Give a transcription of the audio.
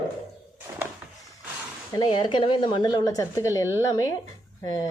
ஏன்னா ஏற்கனவே இந்த மண்ணில் உள்ள சத்துக்கள் எல்லாமே.